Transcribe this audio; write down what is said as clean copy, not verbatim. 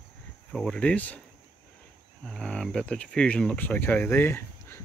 for what it is. But the diffusion looks okay there.